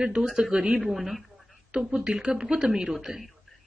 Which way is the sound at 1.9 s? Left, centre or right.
Right.